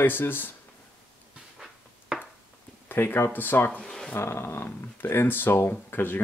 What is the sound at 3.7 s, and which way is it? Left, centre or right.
Speech, centre.